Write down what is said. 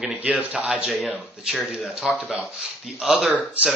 Going to give to IJM, the charity that I talked about. The other